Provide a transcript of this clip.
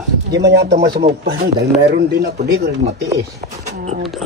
Di man yata masama magpahinga dahil meron din ako, di ko rin matiis. Ah, okay.